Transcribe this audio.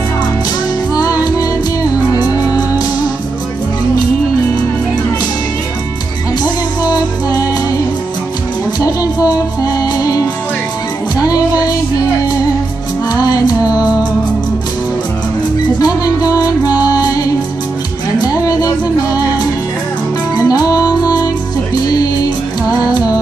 I'm with you. I'm looking for a place. I'm searching for a face. Is anybody here? I know. 'Cause nothing's going right, and everything's a mess, and no one likes to be alone.